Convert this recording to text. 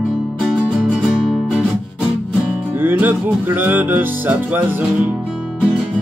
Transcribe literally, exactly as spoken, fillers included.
Une boucle de sa toison.